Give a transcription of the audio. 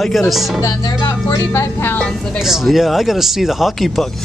I got to Some of them. They're about 45 pounds, the bigger ones. Yeah, I got to see the hockey puck.